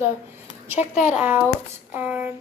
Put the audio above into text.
So check that out.